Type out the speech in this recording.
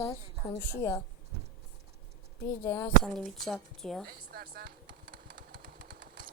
Konuşuyor. Bir döner sandviç yap diyor. Ne istersen.